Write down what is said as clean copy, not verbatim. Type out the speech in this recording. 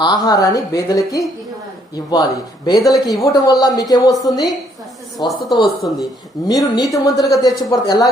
ఆహారాన్ని బేదలకి ఇవ్వాలి. బేదలకి ఇవ్వటం వల్ల మీకేమొస్తుంది? స్వస్థత వస్తుంది. మీరు నీతిమంతులుగా తీర్చబడతారు. ఎలా?